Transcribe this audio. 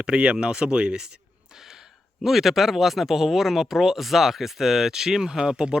Приємна особливість. Ну і тепер, власне, поговоримо про захист. Чим побороти.